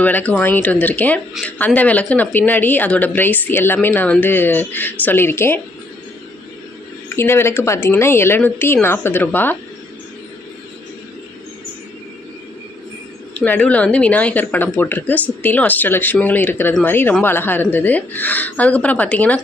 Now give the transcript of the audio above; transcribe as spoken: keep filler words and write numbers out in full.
விளக்கு வாங்கிட்டு வந்திருக்கேன். அந்த விளக்கு நான் பின்னாடி அதோட ப்ரைஸ் எல்லாமே நான் வந்து சொல்லியிருக்கேன். இந்த விளக்கு பார்த்திங்கன்னா எழுநூற்றி நாற்பது ரூபா. நடுவில் வந்து விநாயகர் படம் போட்டிருக்கு. சுற்றிலும் அஷ்டலக்ஷ்மிகளும் இருக்கிறது மாதிரி ரொம்ப அழகாக இருந்தது. அதுக்கப்புறம் பார்த்திங்கன்னா.